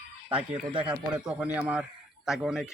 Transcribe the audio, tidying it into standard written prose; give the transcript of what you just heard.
তাকে তো দেখার পরে তখনই আমার তাকে অনেক।